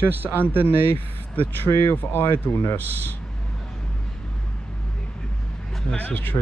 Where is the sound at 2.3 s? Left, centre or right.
Left.